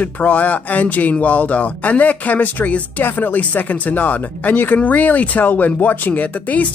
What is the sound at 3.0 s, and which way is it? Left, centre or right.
Speech, left.